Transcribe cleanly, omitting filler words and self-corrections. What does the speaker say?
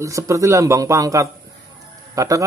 Seperti lambang pangkat. Kadang